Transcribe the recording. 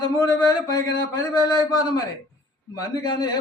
3,000 పైకి 10,000 అయిపోతుంది మరి. మంది కానీ.